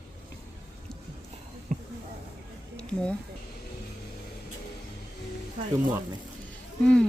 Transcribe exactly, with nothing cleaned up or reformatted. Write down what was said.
หมู คือหมวกไหม อืม